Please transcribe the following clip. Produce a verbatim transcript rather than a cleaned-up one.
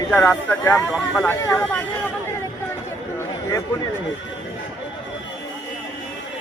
এটা রাস্তা জ্যাম, দমকল আসছে এক্ষুনি।